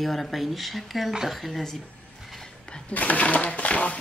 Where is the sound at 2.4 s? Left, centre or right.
Left.